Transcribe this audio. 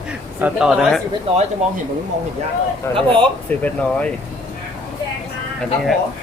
อ่ะต่อนะฮะ ซิวเพชรน้อยจะมองเห็นผมมองเห็นยากหน่อยครับผม ซิลเพชรน้อย อันนี้ฮะ ครับผม